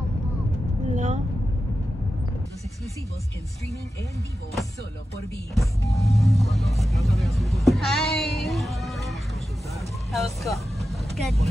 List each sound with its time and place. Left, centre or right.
0.9 s vehicle: right
5.5 s speech: centre
9.8 s vehicle: centre